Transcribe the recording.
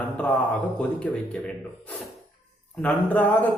நன்றாக கொதிக்க வைக்க வேண்டும். நன்றாக